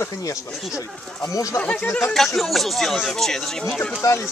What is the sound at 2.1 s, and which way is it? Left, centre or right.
Speech, centre.